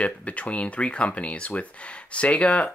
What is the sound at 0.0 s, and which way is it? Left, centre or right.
Speech, left.